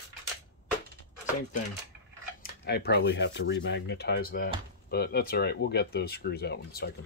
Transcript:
Same thing. I probably have to remagnetize that, but that's all right. We'll get those screws out in a second.